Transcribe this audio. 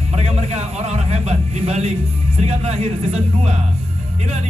Mereka-mereka orang-orang hebat di balik Serigala Terakhir season 2. Inilah.